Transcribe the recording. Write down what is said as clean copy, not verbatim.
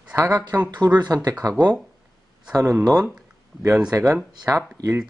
사각형 툴을 선택하고 선은 None, 면색은 샵